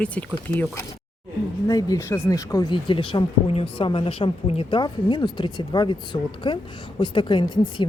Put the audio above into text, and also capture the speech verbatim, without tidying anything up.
тридцять копійок. Найбільша знижка у відділі шампуню саме на шампуні Dove, мінус тридцять два відсотки. Ось таке інтенсивне.